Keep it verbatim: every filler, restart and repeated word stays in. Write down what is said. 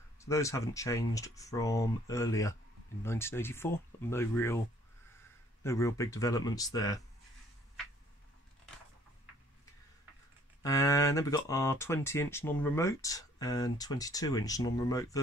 So those haven't changed from earlier in nineteen eighty-four. No real, no real big developments there. And then we've got our twenty inch non-remote and twenty-two inch non-remote